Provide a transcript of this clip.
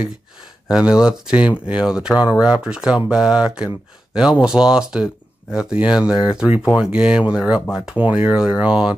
And they let the team, the Toronto Raptors come back, and they almost lost it at the end there. 3-point game when they were up by 20 earlier on.